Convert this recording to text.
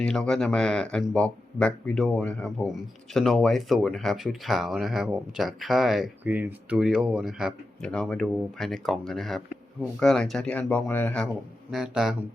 นี้เราก็จะมา unbox Black Widow นะครับผม Snow White Suit นะครับ ชุดขาวนะครับผมจากค่าย Queen Studio นะครับ เดี๋ยวเรามาดูภายในกล่องกันนะครับผมก็หลังจากที่ unbox มาแล้วนะครับผมหน้าตาของ